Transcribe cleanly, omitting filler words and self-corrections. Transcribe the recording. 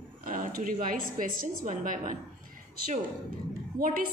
To revise questions one by one. So, what is